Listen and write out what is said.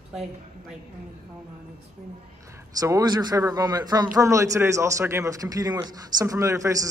Play. Like, I don't know how to explain it. So what was your favorite moment from really today's All-Star game of competing with some familiar faces?